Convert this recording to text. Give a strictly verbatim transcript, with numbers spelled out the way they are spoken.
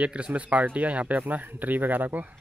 ये Christmas party है, यहाँ पे अपना ट्री वगैरह को।